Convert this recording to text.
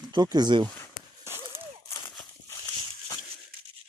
То кизил.